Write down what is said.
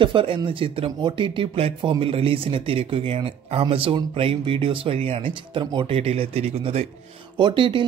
Lucifer എന്ന ചിത്രം OTT പ്ലാറ്റ്ഫോമിൽ റിലീസിനെത്തിയിരിക്കുകയാണ്. Amazon prime videos വഴിയാണ് ചിത്രം OTTയിലെത്തിയിരിക്കുന്നത്. OTTയിൽ.